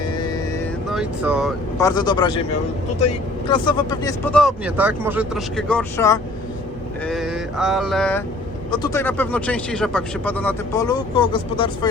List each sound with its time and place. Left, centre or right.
0.9 s speech: centre
1.8 s speech: centre
3.5 s speech: centre